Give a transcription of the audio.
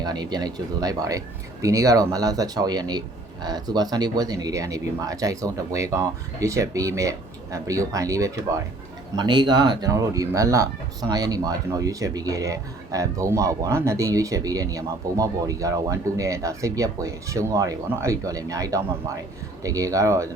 ကနေပြန်လည်ကြိုဆိုလိုက်ပါတယ်ဒီနေ့ကတော့မလ16ရက်နေ့Super Sunday ပွဲစဉ်လေးတွေကနေပြီးမှအကြိုက်ဆုံးတပွဲကောင်းရွေးချယ်ပေးမဲ့ဗီဒီယိုဖိုင်လေးပဲဖြစ်ပါတယ်မနေ့ကကျွန်တော်တို့ဒီမတ်လ15ရက်နေ့မှာကျွန်တော်ရွေးချယ်ပေးခဲ့တဲ့ဘုံမောက်ပေါ့နော်နှစ်သင်းရွေးချယ်ပေးတဲ့နေရာမှာဘုံမောက်ဘော်ဒီကတော့1 2နဲ့ဒါစိတ်ပြက်ပွဲရှုံးသွားတယ်ပေါ့နော်အဲ့ဒီအတွက်လည်းအများကြီးတောင်းပန်ပါတယ်တကယ်ကတော့ကျွန်